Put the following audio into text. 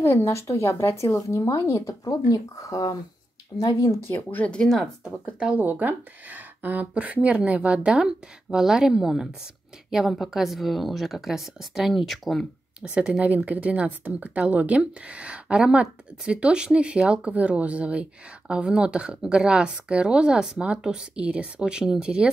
На что я обратила внимание, это пробник новинки уже 12-го каталога. Парфюмерная вода Volare Moments. Я вам показываю уже как раз страничку с этой новинкой в 12-м каталоге. Аромат цветочный, фиалковый, розовый. В нотах грасская роза, осматус, ирис. Очень интересно.